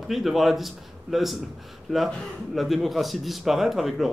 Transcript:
De voir la démocratie disparaître avec le